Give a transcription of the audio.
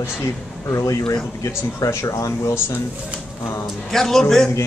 Steve, early you were able to get some pressure on Wilson. Got a little bit.